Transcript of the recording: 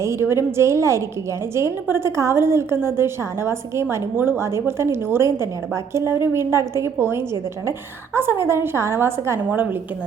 ഇരുവരും ജയിലിലായിരിക്കുകയാണ്. ജയിലിന് പുറത്ത് കാവൽ നിൽക്കുന്നത് ഷാനവാസിക്കയും അനുമോളും അതേപോലെ തന്നെ നൂറയും തന്നെയാണ്. ബാക്കി എല്ലാവരും വീടിന്റെ അകത്തേക്ക് പോവുകയും ചെയ്തിട്ടുണ്ട്. ആ സമയത്താണ് ഷാനവാസൊക്കെ അനുമോളെ വിളിക്കുന്നത്.